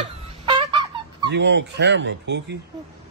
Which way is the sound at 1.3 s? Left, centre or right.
Right.